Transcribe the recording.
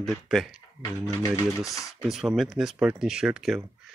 De pé, né? Na maioria dos, principalmente nesse porta-enxerto, que é o